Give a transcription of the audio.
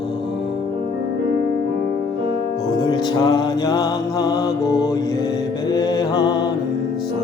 오늘 찬양하고 예배하는.